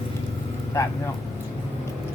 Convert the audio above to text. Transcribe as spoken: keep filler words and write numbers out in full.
แซ่บพี่น้อง